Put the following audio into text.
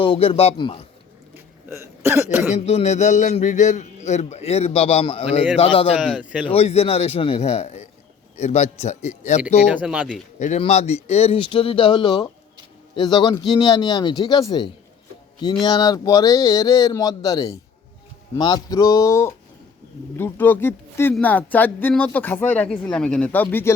ওগের বাপ মা, এ কিন্তু নেদারল্যান্ড ব্রিডের এর বাবা মা, মানে এর বাচ্চা দাদা দাদি sell হবে। ওই জেনারেশনের। হ্যাঁ, এর বাচ্চা এত। এটা হচ্ছে মাদি। এটা মাদি। এর হিস্টোরিটা হলো, এ যখন কিনে আনি আমি, ঠিক আছে, কিনে আনার পরে এর মদ্দারে মাত্র দুটো কি তিন না 4 দিন মতো খাঁচায় রাখিছিলাম এখানে, তাও বিকেল।